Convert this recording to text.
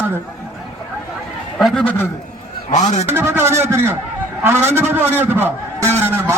வெற்றி பெற்றது. மாடு ரெண்டு பேர்த்தையும் வெளியேத்துறீங்க. அவன் ரெண்டு பேர்த்தையும் வெளியேத்துப்பா.